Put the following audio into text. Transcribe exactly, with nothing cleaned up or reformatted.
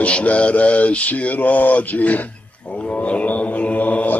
Ateşlere siracı.